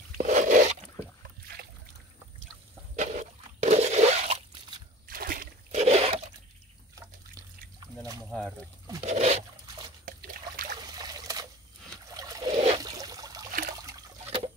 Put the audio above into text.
De las mojarras.